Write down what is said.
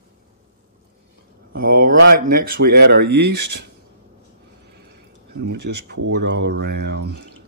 All right, next we add our yeast, and we just pour it all around.